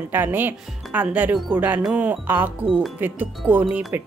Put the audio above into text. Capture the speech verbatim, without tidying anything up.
అంటానే అందరూ కూడాను ఆకు వెతుక్కొని పెట్టు.